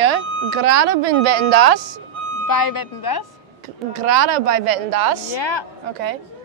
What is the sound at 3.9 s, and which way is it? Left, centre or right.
Speech, right.